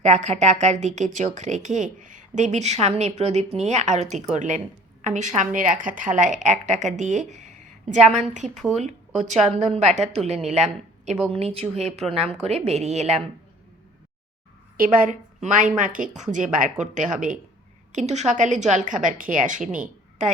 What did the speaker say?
রাখা টাকার দিকে চোখ রেখে দেবীর সামনে প্রদীপ নিয়ে আরতি করলেন। আমি সামনে রাখা থালায় 1 টাকা দিয়ে জামান্থি ফুল ও চন্দন বাটা তুলে নিলাম এবং নিচু হয়ে প্রণাম করে বেরিয়ে এলাম। এবার মাইমাকে খুঁজে বার করতে হবে, কিন্তু সকালে জলখাবার খেয়ে আসেনি, তাই।